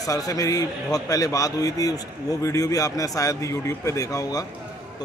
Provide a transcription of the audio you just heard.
Sir से मेरी बहुत पहले बात हुई थी, वो वीडियो भी आपने शायद यूट्यूब पे देखा होगा। तो।